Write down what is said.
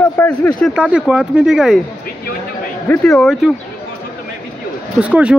Meu pai, esse vestido tá de quanto? Me diga aí. 28 também. 28. E o conjunto também é 28. Os conjuntos.